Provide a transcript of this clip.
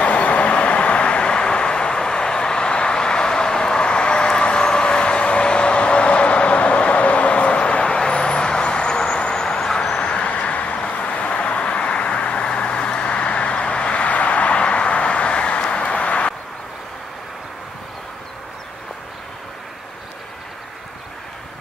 (no speech)